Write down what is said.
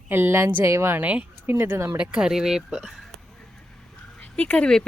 എല്ലാം ജൈവമാണേ. പിന്നെ ഇത് നമ്മുടെ കറിവേപ്പ്. ഈ കറിവേപ്പ്.